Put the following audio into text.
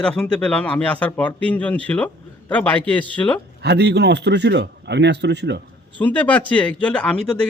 যেটা শুনতে পেলাম আমি আসার পর তিনজন ছিল, তারা বাইকে এসেছিল। হাতে কি কোনো অস্ত্র ছিল? আগ্নেয়াস্ত্র ছিল? শুনতে পাচ্ছি, অ্যাকচুয়ালি আমি তো দেখে।